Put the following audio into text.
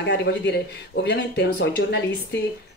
Magari voglio dire, ovviamente, non so, i giornalisti.